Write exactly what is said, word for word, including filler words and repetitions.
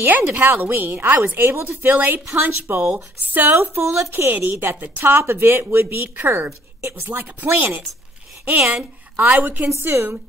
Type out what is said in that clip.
The end of Halloween, I was able to fill a punch bowl so full of candy that the top of it would be curved. It was like a planet. And I would consume